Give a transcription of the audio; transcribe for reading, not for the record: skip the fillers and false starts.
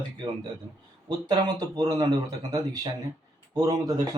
ದಿಕ್ಕುಗಳು ಅಂತ ಹೇಳ್ತೀನಿ. ಉತ್ತರ ಮತ್ತು ಪೂರ್ವದ ನಡುವೆ ಬರ್ತಕ್ಕಂಥದ್ದು ಈಶಾನ್ಯ, ಪೂರ್ವ ಮತ್ತು ದಕ್ಷಿಣ.